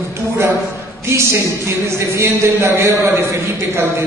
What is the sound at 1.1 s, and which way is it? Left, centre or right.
A man's voice, right.